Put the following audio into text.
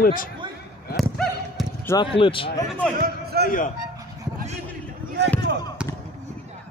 Coletes. Já há coletes. Aí, ó.